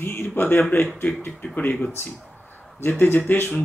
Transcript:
ধীর পদে আমরা একটু একটু একটু করে এগোচ্ছি। যেতে যেতে।